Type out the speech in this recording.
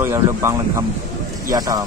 Yarluk Banglangkham yata.